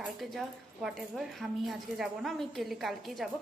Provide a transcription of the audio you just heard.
কালকে যা, what ever, আমি আজকে যাব না, আমি কালকেই যাবো।